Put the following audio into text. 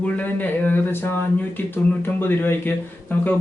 ഗൂഗിളിൽ തന്നെ ഏകദേശം 599 രൂപയ്ക്ക് നമുക്ക്.